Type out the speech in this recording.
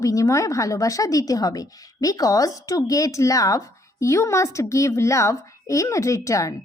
বিনিময়ে ভালোবাসা দিতে হবে। Because to get love, you must give love in return.